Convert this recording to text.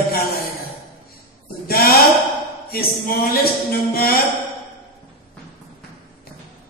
कहलाएगा। The smallest number.